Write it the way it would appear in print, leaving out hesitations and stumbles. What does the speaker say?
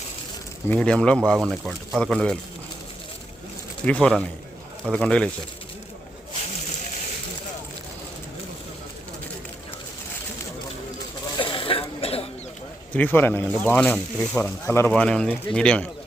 మీడియంలో బాగున్నాయి క్వాలిటీ. 11,000. 3-4 అని 11,000 ఇచ్చారు. 3-4 అనేనండి, బాగానే ఉంది. 3-4 అని కలర్ బాగానే ఉంది, మీడియమే.